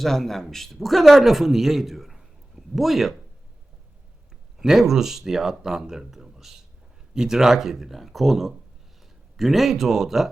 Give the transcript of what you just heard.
Düzenlenmişti. Bu kadar lafı niye ediyorum? Bu yıl Nevruz diye adlandırdığımız, idrak edilen konu Güneydoğu'da.